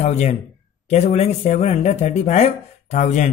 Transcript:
कैसे बोलेंगे? 735,000।